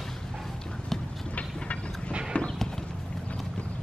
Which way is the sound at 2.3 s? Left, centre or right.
Left.